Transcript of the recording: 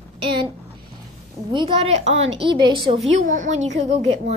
And we got it on eBay, so if you want one, you could go get one.